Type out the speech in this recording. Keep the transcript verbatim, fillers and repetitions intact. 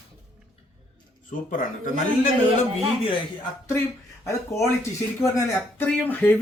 സൂപ്പറാണ് കേട്ടോ. നല്ല നീളം, വീതി, അത്രയും അത് ക്വാളിറ്റി. ശരിക്കും പറഞ്ഞാൽ അത്രയും ഹെവി.